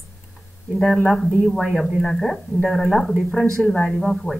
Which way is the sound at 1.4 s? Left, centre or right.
Centre.